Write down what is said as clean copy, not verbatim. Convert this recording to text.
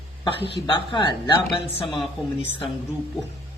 Pakikibaka laban sa mga komunistang grupo.